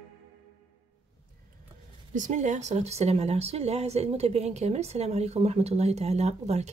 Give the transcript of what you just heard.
بسم الله والصلاة والسلام على رسول الله. أعزائي المتابعين كامل، السلام عليكم ورحمة الله تعالى وبركاته.